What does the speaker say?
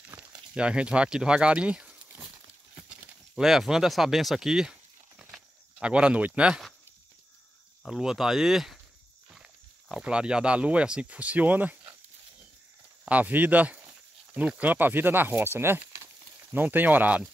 E a gente vai aqui devagarinho, levando essa benção aqui agora à noite, né? A lua tá aí. Ao clarear da lua, é assim que funciona. A vida no campo, a vida na roça, né? Não tem horário.